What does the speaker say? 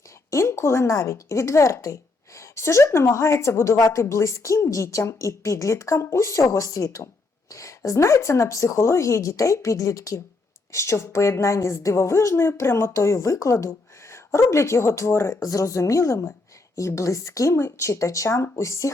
інколи навіть відвертий. Сюжет намагається будувати близьким дітям і підліткам усього світу. Знається на психології дітей-підлітків, що в поєднанні з дивовижною прямотою викладу роблять його твори зрозумілими і близькими читачам усіх.